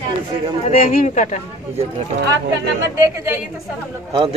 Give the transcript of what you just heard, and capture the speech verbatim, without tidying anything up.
अरे यहीं में कटा। आपका नंबर दे के जाइए तो सर हम लोग। हाँ।